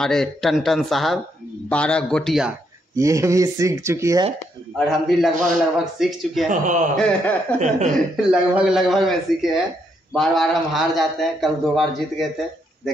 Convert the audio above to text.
हमारे टनटन साहब 12 गोटिया ये भी सीख चुकी है और हम भी लगभग लगभग सीख चुके हैं। लगभग लगभग में सीखे हैं। बार बार हम हार जाते हैं, कल 2 बार जीत गए थे।